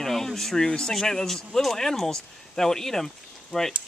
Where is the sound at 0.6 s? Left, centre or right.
Centre.